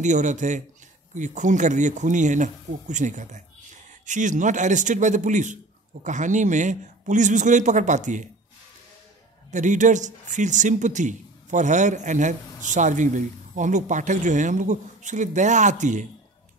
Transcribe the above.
औरत है, ये खून कर रही है, खूनी है ना, वो कुछ नहीं कहता है। She is not arrested by the police. वो कहानी में पुलिस भी उसको नहीं पकड़ पाती है। The readers feel sympathy for her and her starving baby. और हम लोग पाठक जो हैं, हम लोग को उसके लिए दया आती है।